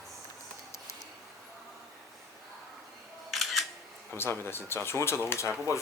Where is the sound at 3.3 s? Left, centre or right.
Centre.